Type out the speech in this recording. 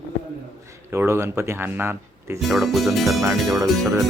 एवढं गणपती हाणणार, त्याचे तेवढं पूजन करणार आणि तेवढं विसर्जन.